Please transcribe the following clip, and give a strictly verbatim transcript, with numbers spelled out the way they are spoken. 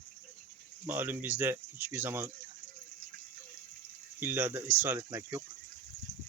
Malum bizde hiçbir zaman illa da ısrar etmek yok.